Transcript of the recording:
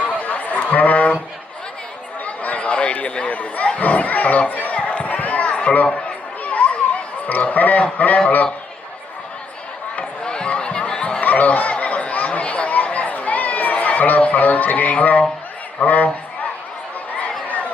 Hello. வர idea இல்லைங்க இருக்கு. Hello hello hello hello hello hello hello hello hello checking. Hello hello.